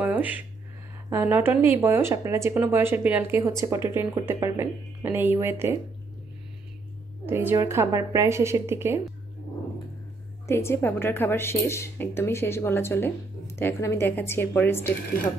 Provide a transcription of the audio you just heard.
বয়স, not only এই বয়স, আপনারা যে কোনো বয়সের বিড়ালকে হচ্ছে পটি ট্রেন করতে পারবেন, মানে এই ওয়েতে। তো এই যে ওর খাবার প্রায় শেষের দিকে। তো এই যে বাবুটার খাবার শেষ, একদমই শেষ বলা চলে। তো এখন আমি দেখাচ্ছি এর পরের স্টেপ কী হবে।